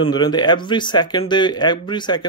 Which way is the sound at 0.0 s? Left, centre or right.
Centre.